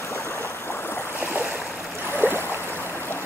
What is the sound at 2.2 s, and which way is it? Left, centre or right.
Boat, left.